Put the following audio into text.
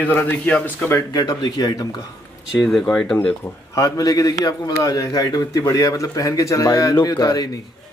जरा देखिए आप इसका गेटअप देखिए आइटम का, चीज देखो, आइटम देखो, हाथ में लेके देखिए, आपको मजा आ जाएगा। आइटम इतनी बढ़िया है, मतलब पहन के चला जाए आदमी, उतारे ही नहीं।